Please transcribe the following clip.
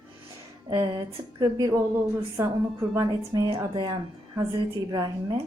Tıpkı bir oğlu olursa onu kurban etmeye adayan Hazreti İbrahim'e.